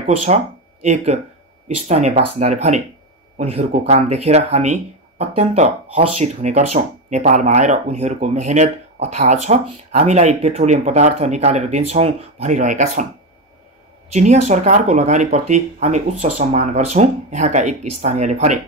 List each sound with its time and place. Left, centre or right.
0.8 s speech: right
14.1 s speech: right